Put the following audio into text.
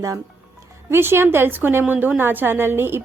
విషయం తెలుసుకునే ముందు నా ఛానల్ని.